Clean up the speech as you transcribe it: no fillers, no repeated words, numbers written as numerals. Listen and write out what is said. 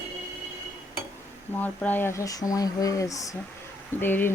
মার প্রায় আসার সময় হয়ে এসছে, দেরি।